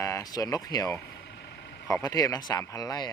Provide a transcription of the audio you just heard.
สวนนกเหี่ยว ของพระเทพนะ3,000 ไร่